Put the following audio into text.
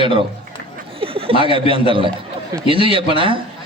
Leader, నాకు అభ్యంతరంలే. ఎందుకు చెప్పనా?